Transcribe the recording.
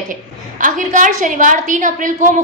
थे। आखिरकार शनिवार 3 अप्रैल को।